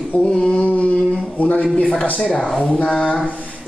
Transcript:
Una limpieza casera o una